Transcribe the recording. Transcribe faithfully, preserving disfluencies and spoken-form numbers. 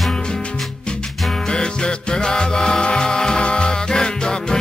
Desesperada que está.